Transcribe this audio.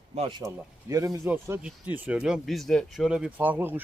Maşallah. Yerimiz olsa ciddi söylüyorum. Biz de şöyle bir farklı kuş.